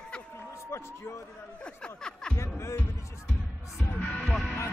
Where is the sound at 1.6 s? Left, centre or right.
Centre.